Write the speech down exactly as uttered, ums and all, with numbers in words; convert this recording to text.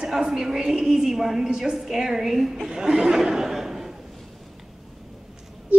To ask me a really easy one because you're scary.